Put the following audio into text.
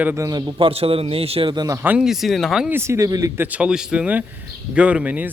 Yaradığını, bu parçaların ne işe yaradığını, hangisinin hangisiyle birlikte çalıştığını görmeniz.